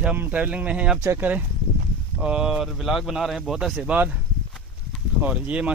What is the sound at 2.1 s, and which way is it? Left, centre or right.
Speech, centre.